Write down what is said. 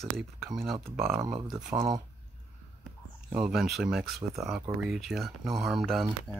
Coming out the bottom of the funnel. It'll eventually mix with the aqua regia. No harm done.